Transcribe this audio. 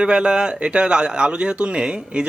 বেলা এটা আলো যেহেতু নেই, এই।